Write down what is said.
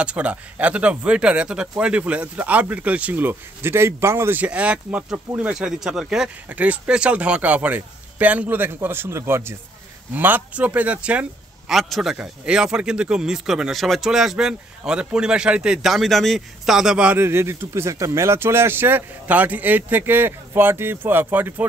কাজ করা, এতটা বেটার, এতটা কোয়ালিটিফুল, এতটা আপডেট কালেকশনগুলো, যেটা এই বাংলাদেশে একমাত্র পূর্ণিমা শাড়ি দিচ্ছে আপনাদেরকে একটা স্পেশাল ধামাকা অফারে। প্যান্টগুলো দেখেন কত সুন্দর গর্জিয়াস, মাত্র পেয়ে যাচ্ছেন 800 টাকায়। এই অফার কিন্তু কেউ মিস করবেন না, সবাই চলে আসবেন আমাদের পূর্ণিমা শাড়িতে। দামি দামি সাদাবাহারের ready to piece একটা মেলা চলে আসছে। 38 থেকে 44।